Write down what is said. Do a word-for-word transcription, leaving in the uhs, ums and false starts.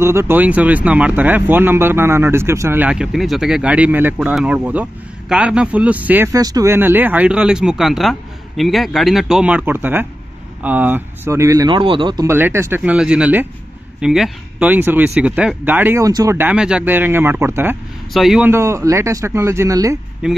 Towing ಸರ್ವಿಸ್ನ ಮಾಡ್ತಾರೆ. Phone ನಂಬರ್ನ ನಾನು ಡಿಸ್ಕ್ರಿಪ್ಷನಲ್ಲಿ ಹಾಕಿರ್ತೀನಿ, ಜೊತೆಗೆ ಗಾಡಿ ಮೇಲೆ ಕೂಡ ನೋಡ್ಬೋದು. ಕಾರ್ನ ಫುಲ್ಲು ಸೇಫೆಸ್ಟ್ ವೇನಲ್ಲಿ ಹೈಡ್ರಾಲಿಕ್ಸ್ ಮುಖಾಂತರ ನಿಮಗೆ ಗಾಡಿನ ಟೋ ಮಾಡಿಕೊಡ್ತಾರೆ. ಸೊ ನೀವಿಲ್ಲಿ ನೋಡ್ಬೋದು, ತುಂಬ ಲೇಟೆಸ್ಟ್ ಟೆಕ್ನಾಲಜಿನಲ್ಲಿ ನಿಮಗೆ ಟೋಯಿಂಗ್ ಸರ್ವಿಸ್ ಸಿಗುತ್ತೆ. ಗಾಡಿಗೆ ಒಂಚೂರು ಡ್ಯಾಮೇಜ್ ಆಗದೆ ಇರೋಂಗೆ ಮಾಡಿಕೊಡ್ತಾರೆ. ಸೊ ಈ ಒಂದು ಲೇಟೆಸ್ಟ್ ಟೆಕ್ನಾಲಜಿನಲ್ಲಿ ನಿಮಗೆ.